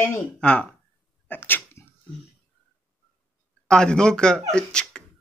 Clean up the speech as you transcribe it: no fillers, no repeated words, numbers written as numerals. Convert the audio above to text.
ആ ആദ്യം നോക്ക.